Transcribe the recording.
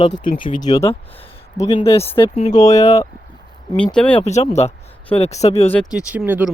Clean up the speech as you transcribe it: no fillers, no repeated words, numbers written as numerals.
Dünkü videoda. Bugün de StepnGo'ya mintleme yapacağım da şöyle kısa bir özet geçeyim ne durum.